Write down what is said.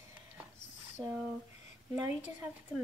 So now you just have to